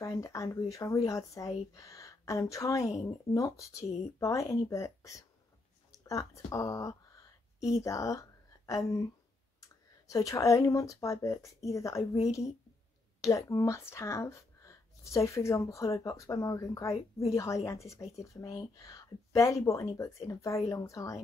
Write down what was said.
Friend, and we were trying really hard to save, and I'm trying not to buy any books that are either, I only want to buy books either that I really like must have. So for example, Hollowpox by Morrigan Crow, really highly anticipated for me. I barely bought any books in a very long time.